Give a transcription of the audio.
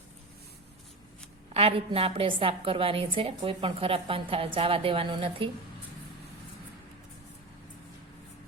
આ રીતના આપણે સાફ કરવાની છે, કોઈ પણ ખરાબ પાન જવા દેવાનું નથી.